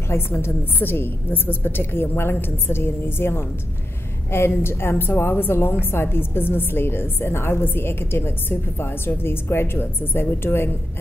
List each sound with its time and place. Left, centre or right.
0.1 s a woman's voice: left